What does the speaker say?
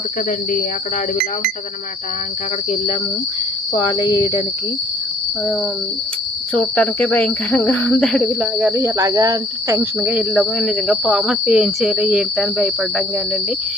కదండి, అక్కడ అడవిలా ఉంటుంది అనమాట. ఇంకా అక్కడికి వెళ్ళాము పాలు వేయడానికి. చూడటానికే భయంకరంగా ఉంది అడవిలాగా. ఎలాగా అంటే టెన్షన్గా వెళ్ళాము. నిజంగా పాము వస్తే ఏం చేయాలి ఏంటని భయపడ్డాం కానండి.